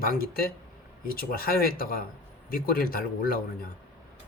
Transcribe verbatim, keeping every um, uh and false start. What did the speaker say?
만기 때 이쪽을 하회했다가 밑꼬리를 달고 올라오느냐.